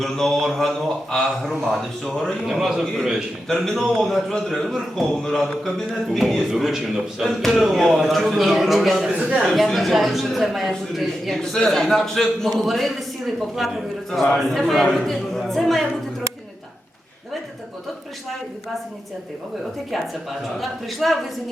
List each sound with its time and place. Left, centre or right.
0.0 s a man's voice: centre
3.5 s a man's voice: centre
9.1 s a man's voice: right
9.5 s a man's voice: centre
20.6 s a man's voice: centre